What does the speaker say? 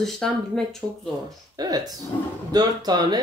Dıştan bilmek çok zor. Evet. 4 tane.